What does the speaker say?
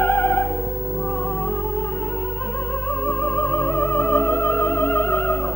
(no speech)